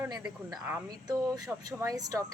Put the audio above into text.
দেখুন, আমি তো সবসময় স্টক।